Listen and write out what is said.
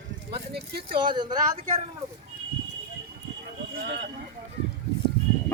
ಮತ್ತೆ ನೀ ಕಿತ್ತಿ ಹೋದೆ ಅಂದ್ರೆ ಅದಕ್ಕೆ ಯಾರು ಏನು ಮಾಡೋದು?